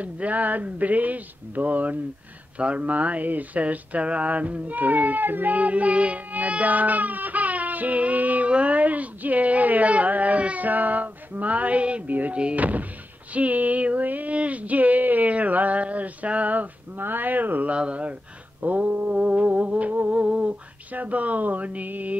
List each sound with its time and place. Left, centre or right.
0.0 s speech: right
17.7 s speech: right
18.6 s speech: right
19.1 s music: right
20.2 s a sound: right